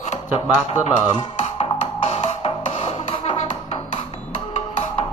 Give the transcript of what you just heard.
Chất bass rất là ấm.